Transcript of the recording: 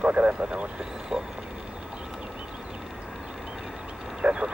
Squawk identified 9164. Central.